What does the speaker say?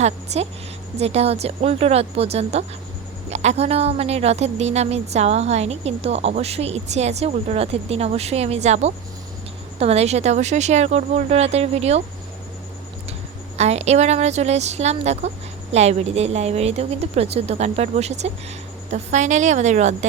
থাকছে, যেটা হচ্ছে উল্টো রথ পর্যন্ত। এখনও মানে রথের দিন আমি যাওয়া হয়নি, কিন্তু অবশ্যই ইচ্ছে আছে উল্টো রথের দিন অবশ্যই আমি যাব। তোমাদের সাথে অবশ্যই শেয়ার করবো উল্টো রথের ভিডিও। আর এবার আমরা চলে এসেছিলাম দেখো লাইব্রেরিতে। লাইব্রেরিতেও কিন্তু প্রচুর দোকানপাট বসেছে। তো ফাইনালি আমাদের রথ।